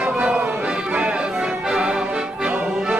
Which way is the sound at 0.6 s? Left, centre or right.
Right.